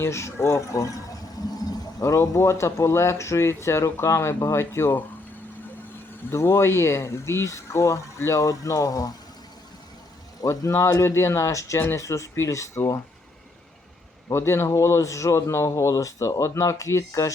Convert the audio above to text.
Ніж око. Робота полегшується руками багатьох. Двоє — військо для одного. Одна людина ще не суспільство. Один голос — жодного голосу. Одна квітка.